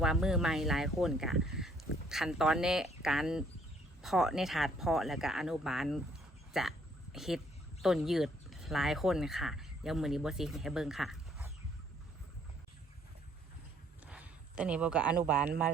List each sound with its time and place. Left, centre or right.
0.0 s speech: centre
14.1 s speech: centre